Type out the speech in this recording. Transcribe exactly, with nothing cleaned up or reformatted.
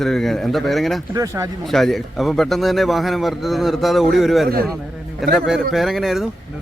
എന്താ പേരെങ്ങനെ? ഷാജി. അപ്പം പെട്ടെന്ന് തന്നെ വാഹനം വരട്ടത് നിർത്താതെ ഓടി വരുമായിരുന്നു. എന്താ പേര്? പേരെങ്ങനെയായിരുന്നു?